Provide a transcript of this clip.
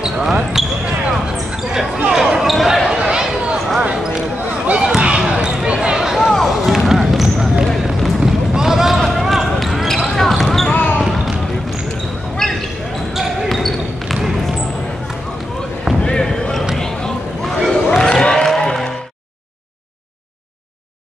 All right.